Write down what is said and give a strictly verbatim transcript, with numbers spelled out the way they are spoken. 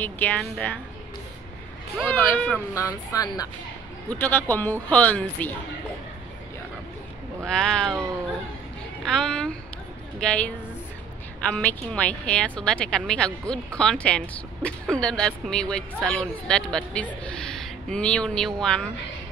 Uganda. All the way from Nansana. Kutoka kwa Muhonzi. Wow. Um, guys, I'm making my hair so that I can make a good content. Don't ask me which salon is that, but this new new one.